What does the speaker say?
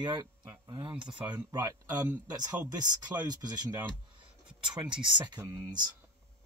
You go, and the phone. Right, let's hold this closed position down for 20 seconds.